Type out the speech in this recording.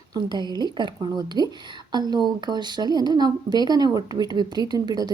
ಅಂತ ಹೇಳಿ ಕರ್ಕೊಂಡು ಹೋದ್ವಿ. ಅಲ್ಲಿ ಹೋಗೋಷ್ಟರಲ್ಲಿ ಅಂದರೆ ನಾವು ಬೇಗನೆ ಹೊರಟ್ಬಿಟ್ವಿ. ಪ್ರೀತಿನ ಬಿಡೋದು.